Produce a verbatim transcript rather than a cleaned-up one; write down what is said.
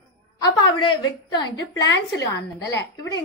അപ്പൊ അവിടെ വ്യക്തമായിട്ട് പ്ലാന്റ്സിൽ കാണുന്നുണ്ട് അല്ലെ? ഇവിടെ.